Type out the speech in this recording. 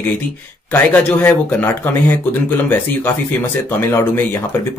गई थी। कायगा जो है वो कर्नाटका में है। कुदनकुलम वैसे ही काफी फेमस है तमिलनाडु में, यहाँ पर भी।